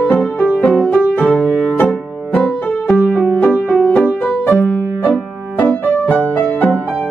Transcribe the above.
(no speech)